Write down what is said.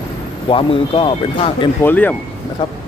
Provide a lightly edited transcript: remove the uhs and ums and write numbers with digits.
ขวามือก็เป็นห้างเอ็มโพเรียมนะครับ